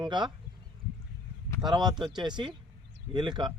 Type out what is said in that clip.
ఇంకా తర్వాత వచ్చేసి ఎలుక.